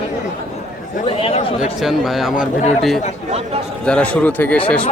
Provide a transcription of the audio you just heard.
দেখছেন ভাই আমার ভিডিওটি যারা শুরু থেকে শেষ।